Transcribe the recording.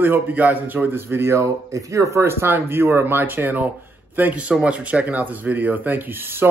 Really hope you guys enjoyed this video. If you're a first-time viewer of my channel, thank you so much for checking out this video. Thank you so